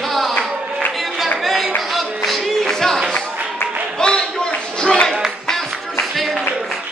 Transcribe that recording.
In the name of Jesus, by your stripes, Pastor Sanders.